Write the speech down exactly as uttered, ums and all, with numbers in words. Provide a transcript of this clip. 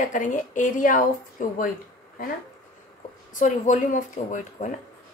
क्या करेंगे, area of cuboid है ना, sorry volume of cuboid को, है ना।